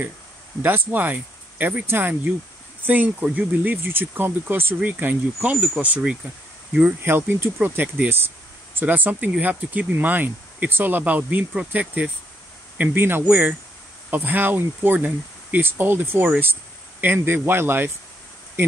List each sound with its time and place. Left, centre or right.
0.6 s speech: right
7.0 s speech: right